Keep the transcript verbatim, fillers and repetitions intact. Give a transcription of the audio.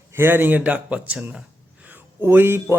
হেয়ারিংয়ের ডাক পাচ্ছেন না। ওই।